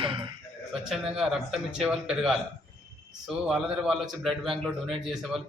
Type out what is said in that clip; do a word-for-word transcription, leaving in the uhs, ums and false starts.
స్వచ్ఛందంగా రక్తం ఇచ్చే వాళ్ళు పెరగాలి. సో వాళ్ళ దగ్గర వాళ్ళు వచ్చి బ్లడ్ బ్యాంక్లో డొనేట్ చేసే వాళ్ళు.